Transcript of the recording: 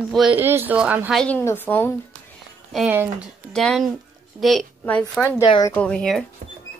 What it is though, I'm hiding the phone, and then my friend Derek over here.